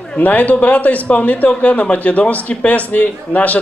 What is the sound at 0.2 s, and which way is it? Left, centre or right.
A man's voice, left.